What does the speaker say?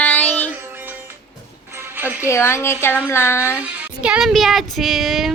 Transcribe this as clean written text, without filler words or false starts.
Okay, வாங்க கிளம்பலாம். கிளம்பியாச்சு.